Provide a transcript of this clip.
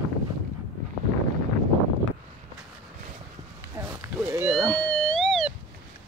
Evo, tu je jedan.